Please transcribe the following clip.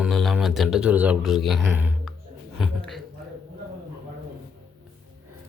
ஒன்றும் இல்லாமல் தெண்டச்சோறு சாப்பிட்டுருக்கேன்.